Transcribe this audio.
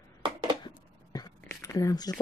And I'm just